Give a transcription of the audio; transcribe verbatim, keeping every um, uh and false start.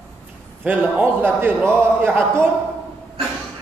Fil uzlati raihatun.